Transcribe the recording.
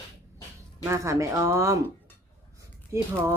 มาค่ะแม่อ้อม พี่พ